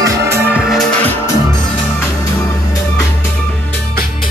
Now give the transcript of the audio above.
(no speech)